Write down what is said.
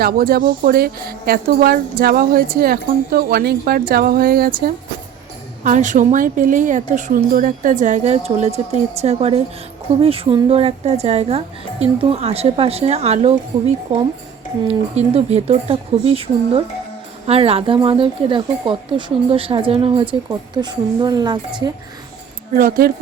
যাবো যাবো করে এতবার যাওয়া হয়েছে, এখন তো অনেকবার যাওয়া হয়ে গেছে। আর সময় পেলেই এত সুন্দর একটা জায়গায় চলে যেতে ইচ্ছা করে। খুবই সুন্দর একটা জায়গা, কিন্তু আশেপাশে আলো খুবই কম, কিন্তু ভেতরটা খুবই সুন্দর। আর রাধা মাধবকে দেখো কত সুন্দর সাজানো হয়েছে, কত সুন্দর লাগছে। রথের।